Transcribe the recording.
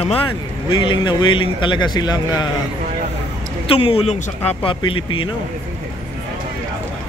Naman, willing na willing talaga silang tumulong sa kapwa Pilipino.